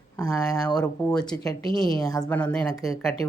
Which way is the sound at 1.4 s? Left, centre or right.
Centre.